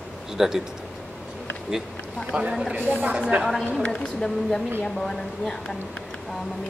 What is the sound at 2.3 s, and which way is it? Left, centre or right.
Speech, centre.